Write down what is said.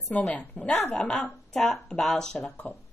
עצמו מהתמונה ואמר, אתה הבעל של הכל.